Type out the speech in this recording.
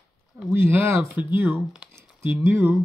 We have for you the new